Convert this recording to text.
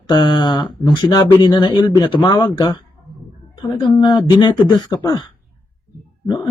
Nung sinabi ni Nana Elvie na tumawag ka, talagang deny to death ka pa. No?